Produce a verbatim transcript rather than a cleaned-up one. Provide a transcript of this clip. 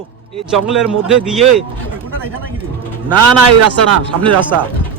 এই জঙ্গলের মধ্যে দিয়ে। না না, এই রাস্তা না, সামনের রাস্তা।